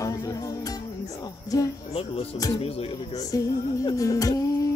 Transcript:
I love to listen to this music. It'd be great.